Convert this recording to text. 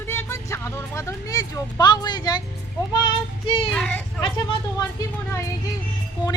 যদি এখন চাদর মাদর নিয়ে জব্বা হয়ে যায়। ও মা আসছি। আচ্ছা মা, তোমার কি মনে হয় এই যে কোণে